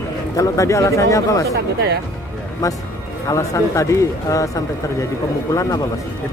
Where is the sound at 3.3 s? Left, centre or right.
Left.